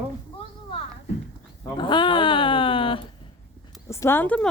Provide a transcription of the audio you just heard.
Buz var. Tamam. Aa. Islandı mı?